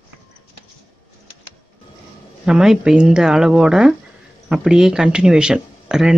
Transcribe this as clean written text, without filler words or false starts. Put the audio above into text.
நம்ம இப்போ இந்த அளவோட அப்படியே கண்டினியூவேஷன்.